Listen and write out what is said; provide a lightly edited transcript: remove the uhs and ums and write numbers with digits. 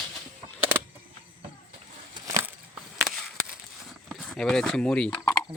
এবারে হচ্ছে মুড়ি।